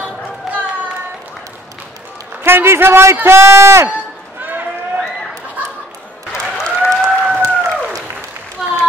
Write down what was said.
캔디샵 화이팅!